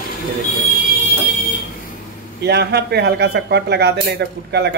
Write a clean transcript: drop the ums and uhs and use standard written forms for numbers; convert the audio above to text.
ये देखिए यहाँ पे हल्का सा कट लगा दे, नहीं तो कुटका लगा।